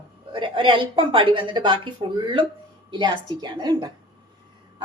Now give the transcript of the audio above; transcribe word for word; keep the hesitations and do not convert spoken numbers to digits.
ഒരല്പം പടി വന്നിട്ട് ബാക്കി ഫുള്ളും ഇലാസ്റ്റിക്കാണ് കണ്ടോ.